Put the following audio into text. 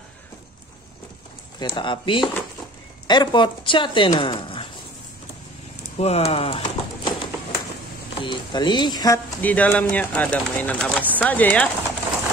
Kereta api Airport Catena. Wah, kita lihat di dalamnya ada mainan apa saja ya.